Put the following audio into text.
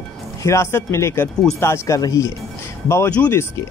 हिरासत में लेकर पूछताछ कर रही है। बावजूद इसके